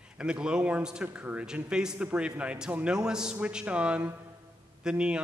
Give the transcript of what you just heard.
And the glowworms took courage and faced the brave night till Noah switched on the neon.